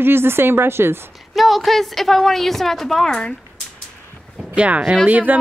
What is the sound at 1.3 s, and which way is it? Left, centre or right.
A woman's voice, centre.